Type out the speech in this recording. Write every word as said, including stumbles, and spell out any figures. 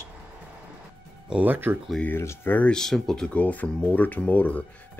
Electrically, it is very simple to go from motor to motor.